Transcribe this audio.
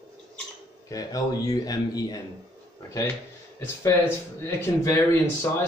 Okay, Lumen. Okay, it's fair. It can vary in size.